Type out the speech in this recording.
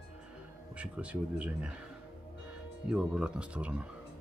Очень красивое движение. И в обратную сторону.